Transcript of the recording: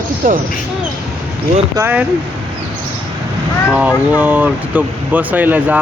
तिथं वर काय आहे रे? हा, वर तिथं बसायला जा.